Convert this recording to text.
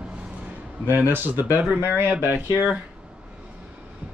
Then this is the bedroom area back here.